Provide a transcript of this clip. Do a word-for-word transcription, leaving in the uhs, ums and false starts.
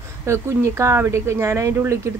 കുഞ്ഞു കാവടിയൊക്കെ ഞാൻ അതിന്റെ ഉള്ളിലേക്ക്.